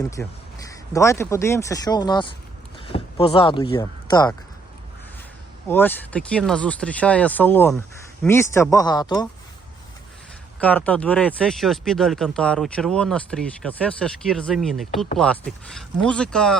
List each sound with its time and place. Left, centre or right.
0.2 s speech: centre
5.6 s speech: centre
10.6 s speech: centre